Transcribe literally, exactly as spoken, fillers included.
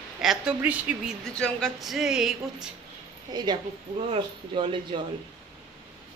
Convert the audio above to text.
এত বৃষ্টি, বিদ্যুৎ চমকাচ্ছে, এই করছে, এই দেখো পুরো জলে জল।